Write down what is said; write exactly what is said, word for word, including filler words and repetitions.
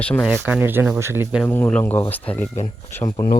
সময় একা নির্জনে বসে লিখবেন এবং উলঙ্গ অবস্থায় লিখবেন, সম্পূর্ণ।